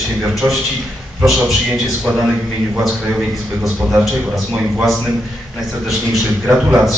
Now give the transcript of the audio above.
Przedsiębiorczości. Proszę o przyjęcie składanych w imieniu władz Krajowej Izby Gospodarczej oraz moim własnym najserdeczniejszych gratulacji.